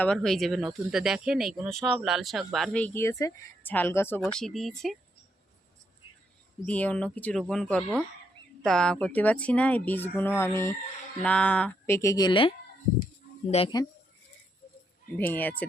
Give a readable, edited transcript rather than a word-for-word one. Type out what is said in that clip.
আবার হয়ে যাবে নতুন। তো দেখেন এইগুলো সব লাল শাক বার হয়ে গিয়েছে, ঝাল গাছও বসিয়ে দিয়েছি, দিয়ে অন্য কিছু রোপণ করব, তা করতে পারছি না। এই বীজগুলো আমি না পেকে গেলে দেখেন ভেঙে যাচ্ছে।